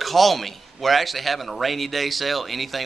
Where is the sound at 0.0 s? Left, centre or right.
Centre.